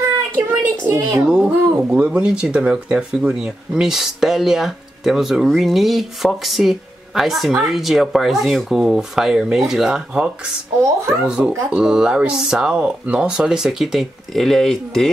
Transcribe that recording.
Ah, que bonitinho. O Blue é bonitinho também, é o que tem a figurinha. Mistelia. Temos o Rini, Foxy, Ice Maid é o parzinho com o Fire Maid lá. Rox. Temos o Larissal. Nossa, olha esse aqui, tem, ele é ET.